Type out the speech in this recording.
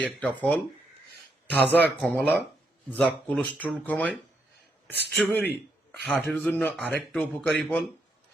একটা ফল। তাজা কমলা, যা কোলেস্ট্রল কমায়। স্ট্রবেরি হার্টের জন্য আরেকটা উপকারী ফল।